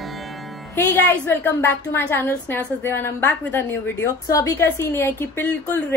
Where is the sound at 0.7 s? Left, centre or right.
Centre.